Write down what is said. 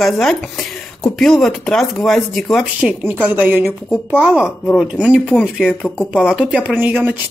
Показать. Купила в этот раз гвоздику. Вообще никогда ее не покупала вроде. Ну, не помню, что я ее покупала. А тут я про нее начитала.